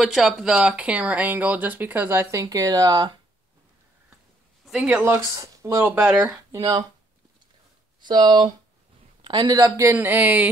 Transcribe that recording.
Switch up the camera angle just because I think it looks a little better, you know. So I ended up getting a